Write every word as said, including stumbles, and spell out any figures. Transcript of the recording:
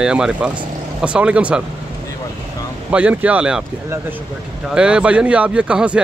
हमारे पास। अस्सलाम वालेकुम सर। भाईजान, क्या हाल है आपके? अल्लाह का शुक्र, ठीक ठाक। भाईजान, ये आप ये कहाँ से?